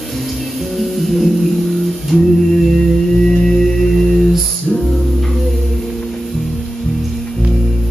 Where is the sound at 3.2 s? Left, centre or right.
Centre.